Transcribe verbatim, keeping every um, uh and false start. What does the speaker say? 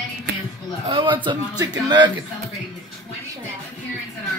I want some chicken nuggets.